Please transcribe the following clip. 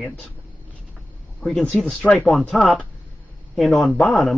Where you can see the stripe on top and on bottom.